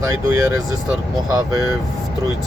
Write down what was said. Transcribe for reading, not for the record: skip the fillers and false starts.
Znajduję rezystor dmuchawy w trójce.